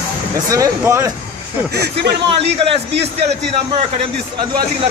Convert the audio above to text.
You see me? But see, man, want legalize bestiality in America, them this and do a thing.